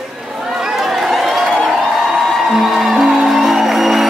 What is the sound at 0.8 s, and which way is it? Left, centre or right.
Run, centre.